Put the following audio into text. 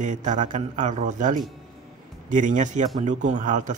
Tarakan Al-Rozali. Dirinya siap mendukung hal tersebut.